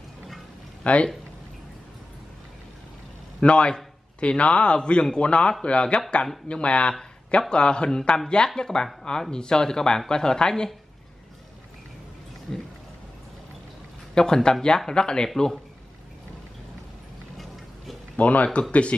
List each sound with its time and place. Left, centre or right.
0.8 s speech: left
3.4 s speech: left
14.1 s speech: centre
18.1 s speech: left